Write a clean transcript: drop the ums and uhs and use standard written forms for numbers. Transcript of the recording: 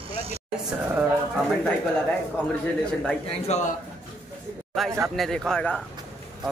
अमन भाई को लगा है, कॉन्ग्रेचुलेशन भाई। Thanks बाबा। गाइस आपने देखा होगा।